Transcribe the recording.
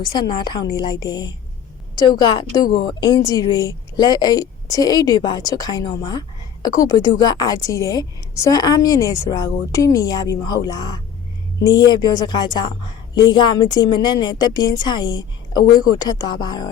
ဆက်နားထောင်နေလိုက်တယ်။ကျုပ်ကသူ့ကိုအင်္ကျီတွေလက်အိတ်ခြေအိတ်တွေပါချွတ်ခိုင်းတော့မှာအခုဘသူကအားကြီးတယ်စွမ်းအားမြင့်တယ်ဆိုတာကိုတွေ့မြင်ရပြီမဟုတ်လား။နေရဲ့ပြောစကားကြောင့်လေကမကျေမနပ်နဲ့တက်ပြင်းချရင်အဝေးကိုထွက်သွားပါတော့။